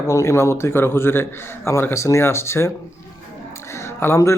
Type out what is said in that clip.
এবং ইমামতি করে হুজুরে আমার কাছে নিয়ে আসছে। আলহামদুলিল্লাহ।